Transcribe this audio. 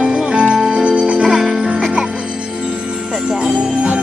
Is that Daddy?